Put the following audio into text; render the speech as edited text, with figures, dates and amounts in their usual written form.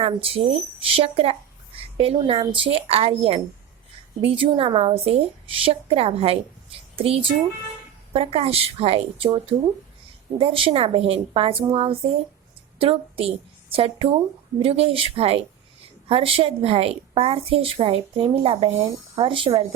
નામ છે શકરા, પેલું નામ છે આર્યન, બીજું નામ આવશે શકરાભાઈ, ત્રીજું પ્રકાશભાઈ, ચોથું દર્શનાબહેન, પાંચમું આવશે તૃપ્તિ, છઠ્ઠું મૃગેશભાઈ, હર્ષદભાઈ, પાર્થેશભાઈ, પ્રેમિલાબહેન, હર્ષવર્ધન.